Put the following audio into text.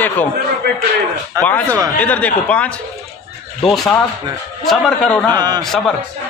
देखो 5, इधर देखो 5 2 7, सबर करो ना, सबर।